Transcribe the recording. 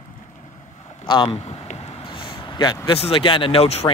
Yeah, this is again a no train.